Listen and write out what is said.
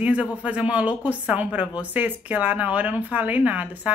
Eu vou fazer uma locução pra vocês, porque lá na hora eu não falei nada, sabe?